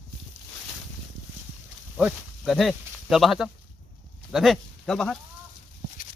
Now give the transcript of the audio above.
ओए गधे, चल बाहर चल, गधे चल बाहर।